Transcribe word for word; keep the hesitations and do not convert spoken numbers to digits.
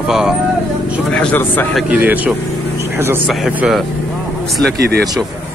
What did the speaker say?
شوف الحجر الصحي كي داير، شوف الحجر الصحي في سلا كي داير، شوف.